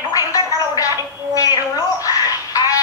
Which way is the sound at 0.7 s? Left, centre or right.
Left.